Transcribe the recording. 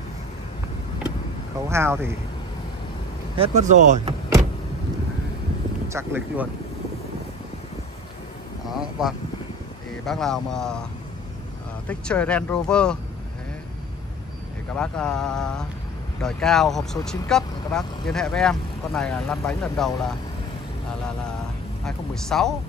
Khấu hao thì hết mất rồi, chặt lịch luôn. Đó, vâng. Thì bác nào mà thích chơi Range Rover đấy, thì các bác đời cao, hộp số 9 cấp thì các bác liên hệ với em. Con này là lăn bánh lần đầu là 2016.